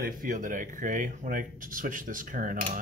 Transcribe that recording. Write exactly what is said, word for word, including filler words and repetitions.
Field that I create when I switch this current on.